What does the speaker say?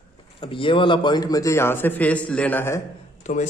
अब ये वाला पॉइंट मुझे यहाँ से फेस लेना है, तो मैं